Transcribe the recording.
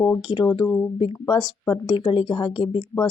ಹೋಗಿರೋದು big boss ಸ್ಪರ್ಧಿಗಳಿಗೆ ಹಾಗೆ big boss.